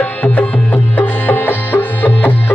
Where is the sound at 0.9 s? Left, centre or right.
Left.